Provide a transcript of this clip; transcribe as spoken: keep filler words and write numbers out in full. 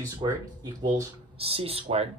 Squared equals c squared.